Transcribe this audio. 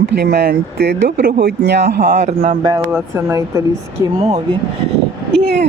Компліменти. Доброго дня, гарна, bella, це на італійській мові. І